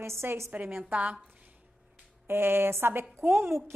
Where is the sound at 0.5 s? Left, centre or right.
Right.